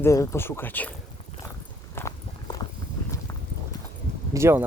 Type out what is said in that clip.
Idę poszukać. Gdzie ona?